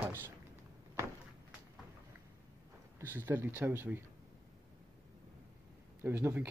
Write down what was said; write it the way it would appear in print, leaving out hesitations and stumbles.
This is deadly territory. There is nothing.